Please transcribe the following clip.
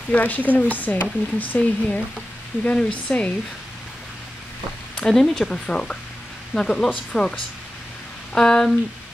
You're actually going to receive, and you can see here, you're going to receive an image of a frog. And I've got lots of frogs.